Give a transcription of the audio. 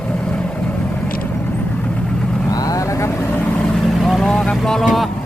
มาแล้วครับ รอรอครับรอรอ